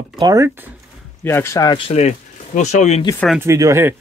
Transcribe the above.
Part. We actually will show you in different video here.